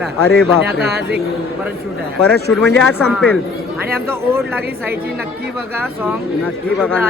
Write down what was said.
अरे बापरे. आता आज एक परत शूट आहे. परत शूट म्हणजे आज संपेल. आणि आमचा ओढ लागली साईची, नक्की बघा सॉन्ग. नक्की बघा.